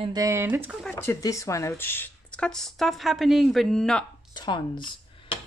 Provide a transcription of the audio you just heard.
And then let's go back to this one, which it's got stuff happening, but not tons.